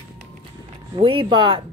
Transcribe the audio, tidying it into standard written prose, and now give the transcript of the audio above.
We bought